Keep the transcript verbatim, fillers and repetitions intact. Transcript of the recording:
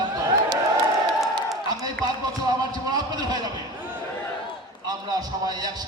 আগামী পাঁচ বছর আমার জীবন আপনাদের হয়ে যাবে। আমরা সবাই একসাথে।